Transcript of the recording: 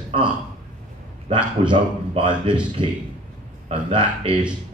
Up. That was opened by this key, and that is